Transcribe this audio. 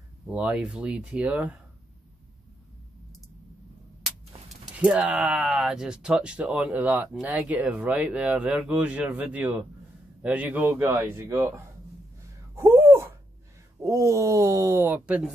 Live lead here. Yeah, just touched it onto that negative right there. There goes your video. There you go, guys. You got, whoo! Oh, I've been